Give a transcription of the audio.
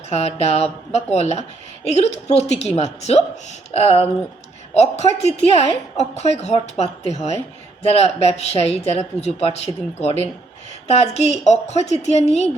ডাব বা কলা, এগুলো তো প্রতীকী মাত্র। অক্ষয় তৃতীয়ায় অক্ষয় ঘট পাততে হয়, যারা ব্যবসায়ী, যারা পুজো পাঠ সেদিন করেন। তা আজকে এই অক্ষয় তৃতীয়া নিয়েই।